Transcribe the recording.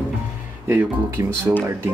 E aí eu coloquei meu celular dentro.